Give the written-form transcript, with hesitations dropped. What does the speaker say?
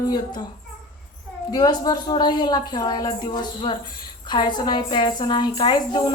येतं. दिवसभर सोडा ह्याला खेळायला, दिवसभर खायचं नाही, प्यायचं नाही, काहीच देऊ.